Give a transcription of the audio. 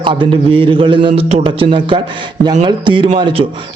അതിന്റെ വേരുകളിൽ നിന്ന് തുടച്ചു നീക്കാൻ ഞങ്ങൾ തീരുമാനിച്ചു.